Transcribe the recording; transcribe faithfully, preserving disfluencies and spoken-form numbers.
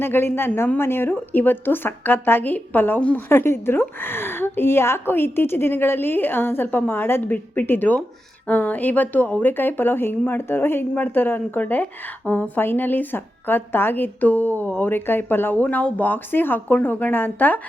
ದಿನಗಳಿಂದ ನಮ್ಮ ಮನೆಯವರು ಇವತ್ತು ಸಖತ್ತಾಗಿ ಪಲಾವ್ ಮಾಡಿದರು. ಯಾಕೋ ಇತ್ತೀಚಿನ ದಿನಗಳಲ್ಲಿ ಸ್ವಲ್ಪ ಮಾಡೋದು ಬಿಟ್ಬಿಟ್ಟಿದ್ರು. ಇವತ್ತು ಅವರೆಕಾಯಿ ಪಲಾವ್ ಹೆಂಗೆ ಮಾಡ್ತಾರೋ ಹೆಂಗೆ ಮಾಡ್ತಾರೋ ಅಂದ್ಕೊಂಡೆ. ಫೈನಲಿ ಸಖತ್ತಾಗಿತ್ತು ಅವರೆಕಾಯಿ ಪಲಾವು. ನಾವು ಬಾಕ್ಸಿಗೆ ಹಾಕ್ಕೊಂಡು ಹೋಗೋಣ ಅಂತ.